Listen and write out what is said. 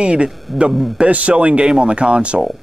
The best-selling game on the console.